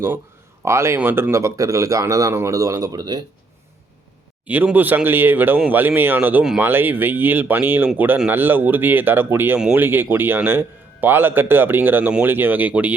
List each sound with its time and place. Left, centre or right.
0.6 s speech: right
4.4 s a man's voice: centre